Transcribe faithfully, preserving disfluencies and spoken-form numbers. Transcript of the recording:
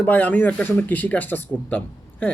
ভাই আমিও একটা সময় কৃষি কাজ টাজ করতাম। হ্যাঁ।